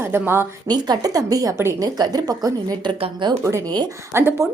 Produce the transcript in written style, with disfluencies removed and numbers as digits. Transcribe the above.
அதம்மா நீ கட்டு தம்பி அப்படின்னு கதிர் பக்கம் நின்றுட்டு இருக்காங்க. உடனே அந்த பொண்ணு.